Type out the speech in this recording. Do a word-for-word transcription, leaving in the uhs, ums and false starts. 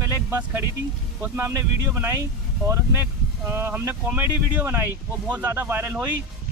पहले एक बस खड़ी थी, उसमें हमने वीडियो बनाई और उसमें आ, हमने कॉमेडी वीडियो बनाई, वो बहुत ज़्यादा वायरल हुई।